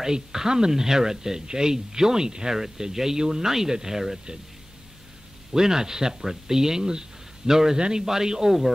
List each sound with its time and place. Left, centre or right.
0.0 s speech: centre
5.5 s speech: centre